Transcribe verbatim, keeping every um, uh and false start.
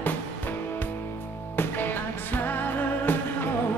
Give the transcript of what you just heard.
I tried her home.